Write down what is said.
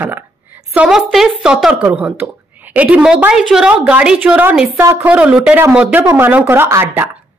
ସମସ୍ତେ ସତର୍କ ରୁହନ୍ତୁ। ଏଠି ମୋବାଇଲ ଚୋର, ଗାଡି ଚୋର, ନିଶାଖୋର ଓ ଲୁଟେରା ମଦ୍ୟପମାନଙ୍କର ଆଡ୍ଡା।